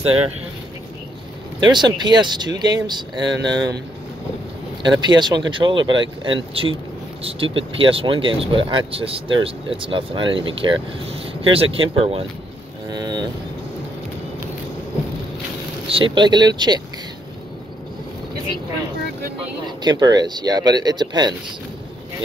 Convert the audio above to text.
There. There were some PS2 games and a PS1 controller, and two stupid PS1 games, but I just, it's nothing. I didn't even care. Here's a Kimper one. Shaped like a little chick. Isn't Kimper a good name? Kimper is, yeah, but it depends.